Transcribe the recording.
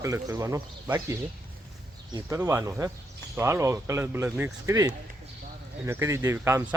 Colour કરવાનો બાકી છે, એ કરવાનો છે. તો હાલો, હવે કલર બલર મિક્સ કરી અને કરી દેવી કામ.